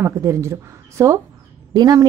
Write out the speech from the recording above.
நமக்கு தெரிஞ்சிடும். So denominator.